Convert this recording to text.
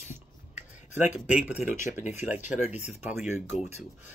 If you like a baked potato chip and if you like cheddar, this is probably your go-to.